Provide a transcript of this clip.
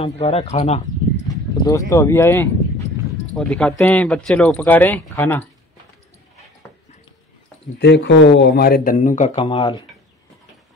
पका रहा है खाना। तो दोस्तों अभी आए और दिखाते हैं बच्चे लोग पका रहे हैं खाना। देखो हमारे धन्नू का कमाल।